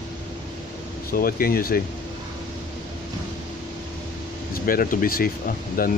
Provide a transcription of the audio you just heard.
So what can you say? It's better to be safe than